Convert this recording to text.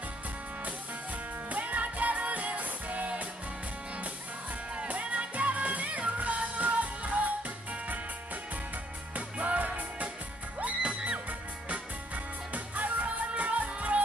When I get a little scared, when I get a little run, run, run, run. I run, run, run.